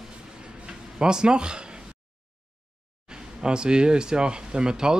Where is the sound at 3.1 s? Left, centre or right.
Right.